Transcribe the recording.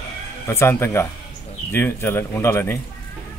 ప్రశాంతంగా జీవించాలని ఉండాలని.